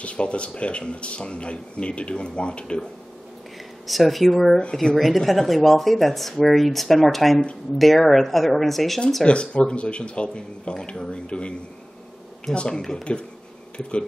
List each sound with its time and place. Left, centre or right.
0.0 s speech: left
3.8 s speech: centre
9.2 s speech: left
12.5 s speech: centre